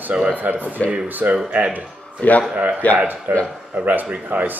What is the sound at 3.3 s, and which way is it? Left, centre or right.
Speech, right.